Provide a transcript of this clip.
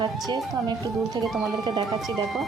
তো আমি একটু দূর থেকে তোমাদেরকে দেখাচ্ছি, দেখো।